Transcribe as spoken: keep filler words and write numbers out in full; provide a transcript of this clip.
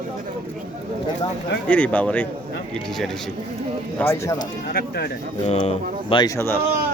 এরে বাবা রে, কি ঢিসা ঢিসি। বাইশ হাজার। বাইশ হাজার।